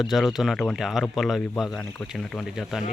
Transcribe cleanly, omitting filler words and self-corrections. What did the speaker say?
జరుగుతున్నటువంటి ఆరుపళ్ళ విభాగానికి వచ్చినటువంటి జత అండి.